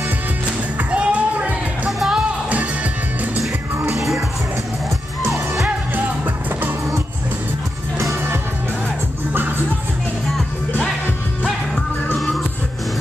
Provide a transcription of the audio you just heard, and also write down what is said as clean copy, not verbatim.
Boring, come on! There we go. Hey, hey.